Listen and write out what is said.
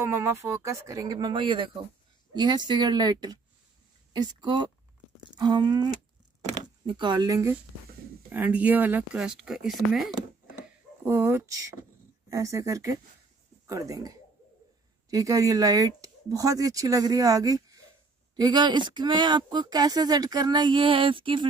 मम्मा focus करेंगे। मम्मा ये देखो, ये है सिगरेट लाइटर, इसको हम निकाल लेंगे एंड ये वाला क्रस्ट का इसमें कुछ ऐसे करके कर देंगे, ठीक है। और ये लाइट बहुत ही अच्छी लग रही है आगे, ठीक है। इसमें आपको कैसे सेट करना ये है इसकी।